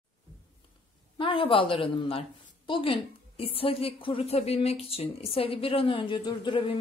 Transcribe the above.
Merhabalar hanımlar. Bugün ishali kurutabilmek için, ishali bir an önce durdurabilmek